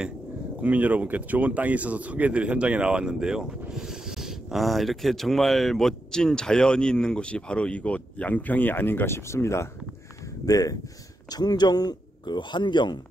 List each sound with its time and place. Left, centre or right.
0.6 s speech: right; by 9.7 s left
10.2 s speech: left
11.2 s a man's voice: left